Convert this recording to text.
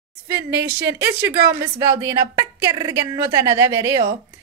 Fit Nation, it's your girl, Miss Valdina, back at it again with another video.